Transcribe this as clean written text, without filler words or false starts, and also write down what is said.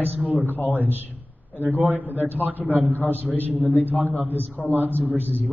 School or college, and they're going and they're talking about incarceration, and then they talk about this Korematsu versus